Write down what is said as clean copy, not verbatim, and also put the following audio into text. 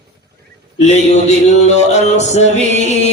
লিয়ুদিল্লু আন।